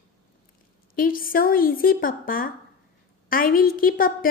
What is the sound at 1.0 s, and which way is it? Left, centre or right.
A woman's voice, left.